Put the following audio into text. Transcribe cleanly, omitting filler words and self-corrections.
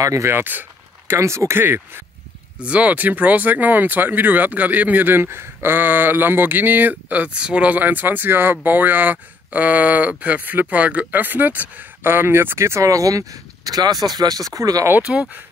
Wagenwert ganz okay. So, Team Prozac nochmal im zweiten Video. Wir hatten gerade eben hier den Lamborghini 2021er Baujahr per Flipper geöffnet. Jetzt geht's aber darum, klar ist das vielleicht das coolere Auto.